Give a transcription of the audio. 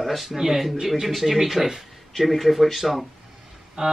And then we can see Jimmy Cliff. Jimmy Cliff, which song?